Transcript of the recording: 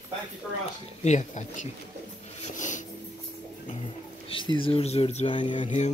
Thank you for asking. Yeah, thank you. شتی زۆر زۆر جوانیان هەیە.